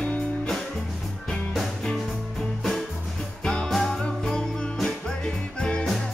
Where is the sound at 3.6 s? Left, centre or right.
Centre.